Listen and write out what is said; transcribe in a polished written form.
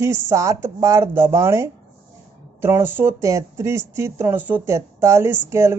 7 બાર દબાણે 333થી 343 કેલ્વિન.